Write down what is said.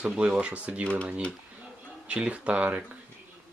Особливо, що сиділи на ній. Чи ліхтарик.